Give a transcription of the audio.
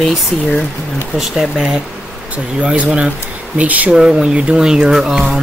Base here, I'm gonna push that back. So you always want to make sure when you're doing your